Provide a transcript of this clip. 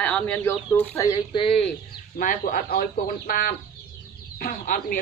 អត់មានយកទោសភ័យអីទេម៉ែក៏អត់ឲ្យកូនបាបអត់មាន។